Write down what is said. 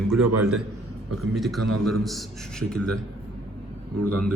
Globalde bakın MIDI kanallarımız şu şekilde. Buradan da.